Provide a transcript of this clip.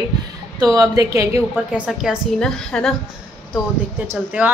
तो अब देखेंगे ऊपर कैसा क्या सीन है, है ना, तो देखते चलते हो।